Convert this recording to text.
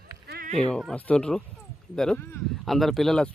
ఇగో వస్తుండ్రు ఇద్దరు, అందరు పిల్లలు.